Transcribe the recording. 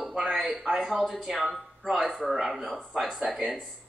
When I held it down probably for, I don't know, 5 seconds.